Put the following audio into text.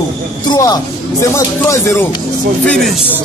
3, sema 3-0. Finish.